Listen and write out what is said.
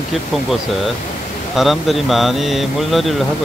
깊은 곳에 사람들이 많이 물놀이를 하고.